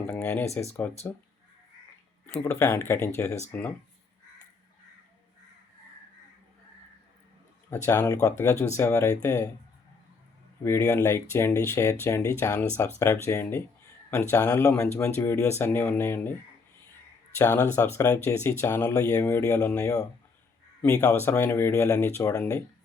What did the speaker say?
కానీ వేసేసుకోవచ్చు. ఇప్పుడు ప్యాంట్ కటింగ్ చేసేసుకుందాం. మా ఛానల్ కొత్తగా చూసేవారైతే వీడియోని లైక్ చేయండి, షేర్ చేయండి, ఛానల్ సబ్స్క్రైబ్ చేయండి. మన ఛానల్లో మంచి మంచి వీడియోస్ అన్నీ ఉన్నాయండి. ఛానల్ సబ్స్క్రైబ్ చేసి ఛానల్లో ఏం వీడియోలు ఉన్నాయో మీకు అవసరమైన వీడియోలన్నీ చూడండి.